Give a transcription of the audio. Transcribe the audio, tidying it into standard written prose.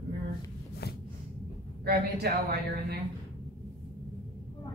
Grab me a towel while you're in there.